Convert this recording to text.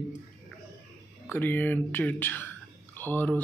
Created. और।